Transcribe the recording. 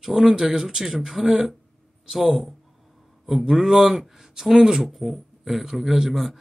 저는 되게 솔직히 좀 편해서 물론 성능도 좋고, 예, 그렇긴 하지만.